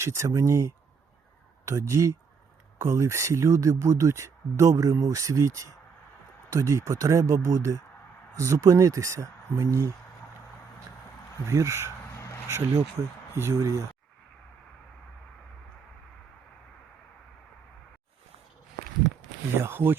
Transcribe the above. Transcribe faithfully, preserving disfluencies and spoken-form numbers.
Мені тоді, коли всі люди будуть добрими у світі, тоді й потреба буде зупинитися мені. Вірш Шальопи Юрія. Я хочу.